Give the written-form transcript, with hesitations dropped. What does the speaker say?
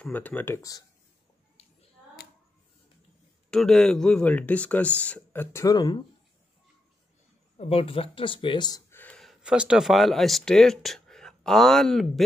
Mathematics. Today we will discuss a theorem about vector space. First of all, I state all